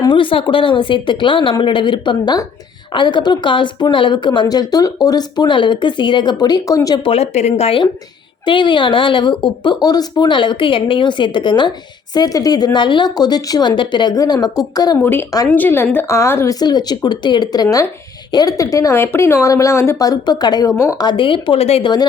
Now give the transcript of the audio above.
முழுசாக கூட நம்ம சேர்த்துக்கலாம், நம்மளோட விருப்பம் தான். அதுக்கப்புறம் 1/4 ஸ்பூன் அளவுக்கு மஞ்சள் தூள், 1 ஸ்பூன் அளவுக்கு சீரகப்பொடி, கொஞ்சம் போல் பெருங்காயம், தேவையான அளவு உப்பு, 1 ஸ்பூன் அளவுக்கு எண்ணெயும் சேர்த்துக்குங்க. சேர்த்துட்டு இது நல்லா கொதிச்சு வந்த பிறகு நம்ம குக்கரை மூடி 5லேருந்து 6 விசில் வச்சு கொடுத்து எடுத்துருங்க. எடுத்துட்டு நம்ம எப்படி நார்மலாக வந்து பருப்பை கடைவோமோ அதே போல் தான் இதை வந்து.